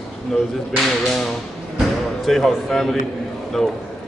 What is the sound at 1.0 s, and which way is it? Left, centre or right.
A man's voice, centre.